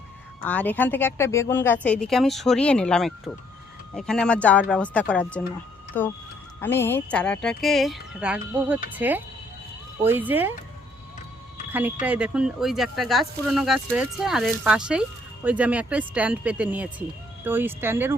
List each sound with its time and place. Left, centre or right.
0.4 s speech: centre
11.7 s speech: centre